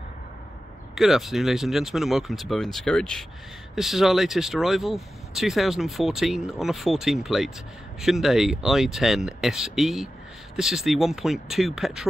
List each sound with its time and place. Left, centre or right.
0.9 s speech: centre